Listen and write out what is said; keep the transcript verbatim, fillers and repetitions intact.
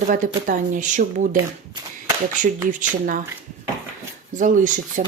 Давайте питання, що буде, якщо дівчина залишиться.